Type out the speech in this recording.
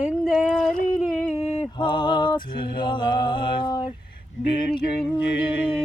En değerli hatıralar bir gün gelir.